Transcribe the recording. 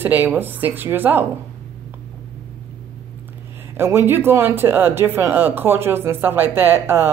They were 6 years old. And when you go into different cultures and stuff like that,